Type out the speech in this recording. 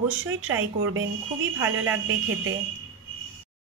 অবশ্যই ট্রাই করবেন, খুবই ভালো লাগবে খেতে।